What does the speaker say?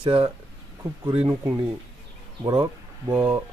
Khub kwrwi nukhungni borok bo.